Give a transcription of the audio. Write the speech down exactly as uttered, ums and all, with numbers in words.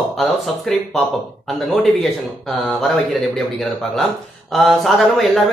அதாவது subscribe pop-up அந்த notification வர வைக்கிறது எப்படி அப்படிங்கறத பார்க்கலாம். சாதாரணமாக எல்லாருமே.